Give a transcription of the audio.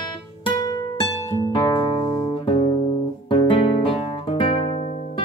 (no speech)